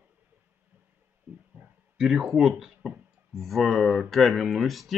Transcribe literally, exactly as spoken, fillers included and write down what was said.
Переход в каменную стену.